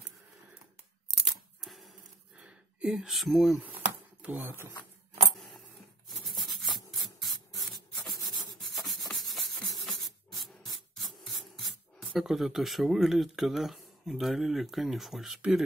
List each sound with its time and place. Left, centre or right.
1.2 s scissors: centre
2.3 s a sound: centre
4.3 s speech: right
6.0 s rub: centre